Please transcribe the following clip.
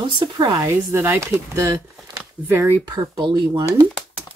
No surprise that I picked the very purpley one.